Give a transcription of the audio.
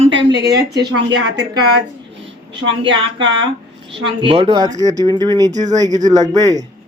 Time লেগে যাচ্ছে, সঙ্গে হাতের কাজ, সঙ্গে আঁকা, সঙ্গে। বলতো আজকে টিফিন টিফিন নিচ্ছিস না, কিছু লাগবে?